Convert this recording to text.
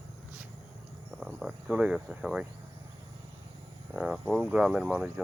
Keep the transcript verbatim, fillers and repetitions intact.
But চলে গেছে সবাই, হোল গ্রামের মানুষজন।